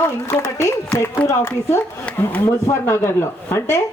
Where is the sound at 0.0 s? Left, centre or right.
Left.